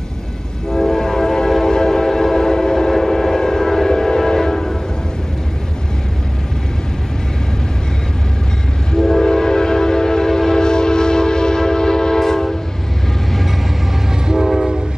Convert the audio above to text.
(no speech)